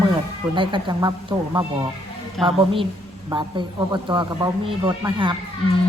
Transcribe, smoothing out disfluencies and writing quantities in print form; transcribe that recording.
มืดผู้ใดก็จังมาโทรมาบอก จ้ะ ว่าบ่มีบาทไปอบตก็บ่มีรถมาหับ อื